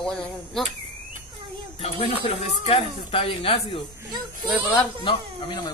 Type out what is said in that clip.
Bueno, no. Está bueno, pero descaras, está bien ácido. ¿Quieres probar? No, a mí no me